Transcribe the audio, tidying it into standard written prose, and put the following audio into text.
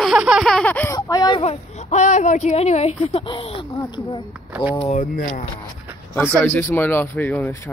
I eyeballed you anyway. Unlucky bro. Oh, nah. Oh, guys, this is my last video on this channel.